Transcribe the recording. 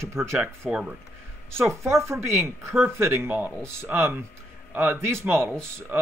To project forward. So far from being curve-fitting models, these models,